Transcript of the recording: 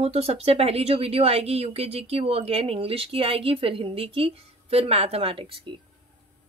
तो सबसे पहली जो वीडियो आएगी यूकेजी की वो अगेन इंग्लिश की आएगी, फिर हिंदी की, फिर मैथमेटिक्स की।